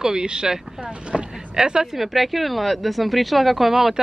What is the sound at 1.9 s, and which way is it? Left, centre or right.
Speech, centre.